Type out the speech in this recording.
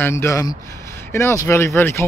And you know, I was very, very